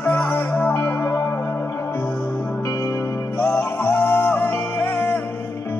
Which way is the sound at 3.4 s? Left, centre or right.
Left.